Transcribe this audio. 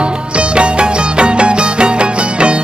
(no speech)